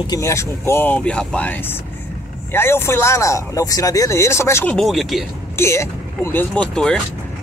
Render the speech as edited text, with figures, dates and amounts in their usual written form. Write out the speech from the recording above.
Que mexe com Kombi, rapaz. E aí eu fui lá na oficina dele, ele só mexe com bug aqui, que é o mesmo motor.